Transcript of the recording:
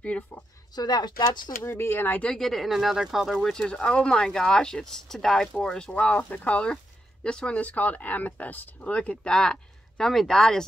Beautiful. So that's the ruby, and I did get it in another color, which is, oh my gosh, it's to die for as well, the color. This one is called Amethyst. Look at that. Tell me that is